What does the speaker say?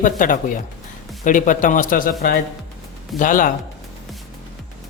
पत्ता टाकूया. कढीपत्ता मस्त असा फ्राय झाला.